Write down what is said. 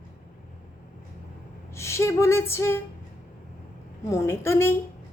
সে বলেছে, মনে তো নেই।